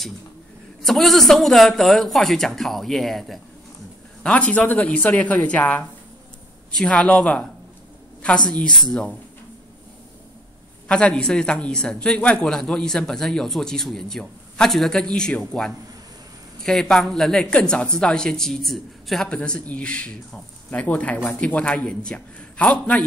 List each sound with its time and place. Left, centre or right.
0.8 s speech: centre
4.2 s a man's voice: centre
10.9 s a man's voice: centre
19.2 s a man's voice: centre